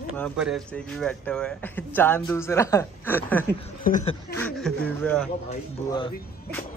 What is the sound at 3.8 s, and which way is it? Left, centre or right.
Speech, left.